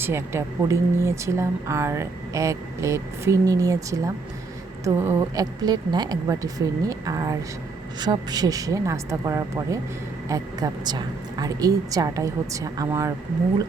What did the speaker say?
একটা পুডিং নিয়েছিলাম আর এক প্লেট ফিরনি নিয়েছিলাম। তো এক প্লেট না, এক বাটি ফিরনি। আর সব শেষে নাস্তা করার পরে এক কাপ চা। আর এই চাটাই হচ্ছে আমার মূল।